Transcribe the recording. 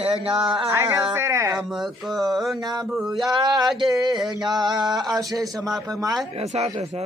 Nga. Amko nga buya ge nga. Ase sama pamai. Sate.